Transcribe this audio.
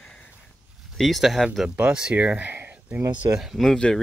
They used to have the bus here. They must have moved it.